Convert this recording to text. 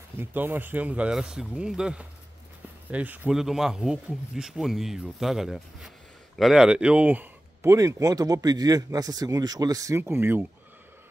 Então nós temos, galera, a segunda é a escolha do Marroco disponível, tá, galera? Galera, eu, por enquanto, eu vou pedir nessa segunda escolha 5 mil.